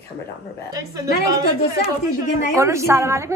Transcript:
Camera down for a bit. من اگه تا 2-3 هفته دیگه نیام. گلوش سلام علیک.